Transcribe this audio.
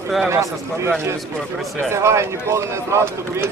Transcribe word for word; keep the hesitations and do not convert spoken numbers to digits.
Вітаю вас со складанням військової присяги. Присягаю ніколи не зрадити.